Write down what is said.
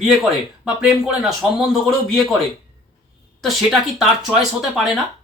বিয়ে করে, বা প্রেম করে না, সম্বন্ধ করেও বিয়ে করে, তো সেটা কি তার চয়েস হতে পারে না?